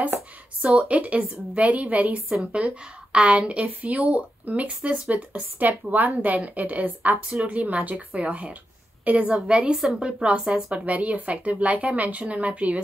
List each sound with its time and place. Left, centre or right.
0.6 s a woman's voice: right
7.2 s speech: centre
7.5 s a woman's voice: right
9.6 s speech: centre
10.7 s a woman's voice: right